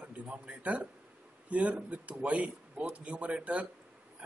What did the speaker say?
And denominator. Here with y, both numerator.